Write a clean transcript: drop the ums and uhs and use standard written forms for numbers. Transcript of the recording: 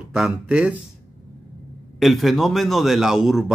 Importantes, el fenómeno de la